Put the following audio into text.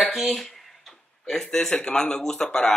Aquí, este es el que más me gusta para